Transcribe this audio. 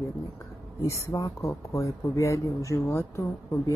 Pobjednik. I svako ko je pobijedio u životu, pobijedio.